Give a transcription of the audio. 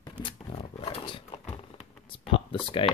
All right, let's pop this guy